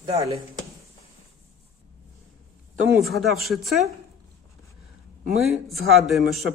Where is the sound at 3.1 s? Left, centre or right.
Centre.